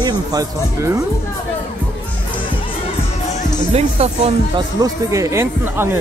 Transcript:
Ebenfalls von Böhm. Und links davon das lustige Entenangel.